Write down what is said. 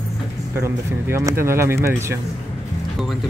Pero definitivamente no es la misma edición.